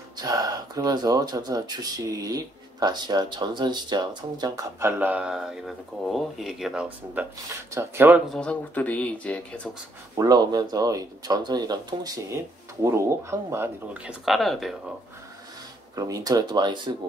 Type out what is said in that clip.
자, 그러면서 전선 출시 아시아 전선시장 성장 가팔라 이런 거 얘기가 나왔습니다. 자, 개발도상국들이 이제 계속 올라오면서 전선이랑 통신, 도로, 항만 이런 걸 계속 깔아야 돼요. 그럼 인터넷도 많이 쓰고.